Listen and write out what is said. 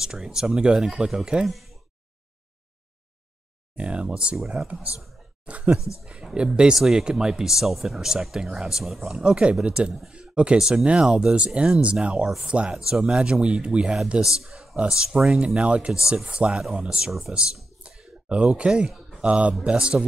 Straight. So I'm going to go ahead and click OK. And let's see what happens. Basically, it might be self-intersecting or have some other problem. Okay, but it didn't. Okay, so now those ends now are flat. So imagine we had this spring, now it could sit flat on a surface. Okay, best of